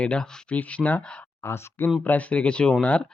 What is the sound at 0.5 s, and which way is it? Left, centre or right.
Speech, left.